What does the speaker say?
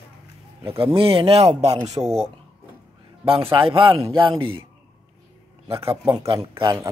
แล้วก็มีแนวบังโซ่ บังสายพานอย่างดีนะครับ ป้องกันการ